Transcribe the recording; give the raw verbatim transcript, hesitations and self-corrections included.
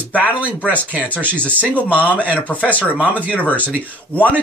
Battling breast cancer. She's a single mom and a professor at Monmouth University. Wanted